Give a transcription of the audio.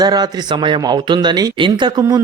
అర్ధరాత్రి సమయం అవుతుందని, ఇంతకు ముందు.